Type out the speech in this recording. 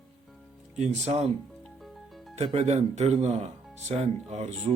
İnsan, tepeden tırnağa sen arzu.